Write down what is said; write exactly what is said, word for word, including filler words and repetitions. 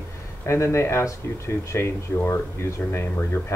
And then they ask you to change your username or your password.